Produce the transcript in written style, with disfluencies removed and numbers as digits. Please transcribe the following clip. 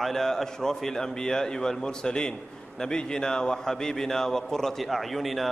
على أشرف الأنبياء والمرسلين، نبينا وحبيبنا وقرة أعيننا.